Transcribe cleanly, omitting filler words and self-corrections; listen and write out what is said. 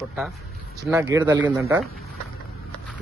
చిన్న గేట్ తగిలిందంట.